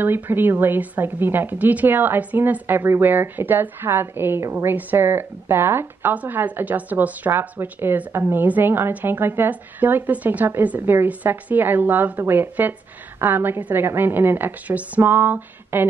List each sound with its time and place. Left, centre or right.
0.0 s a woman's voice: right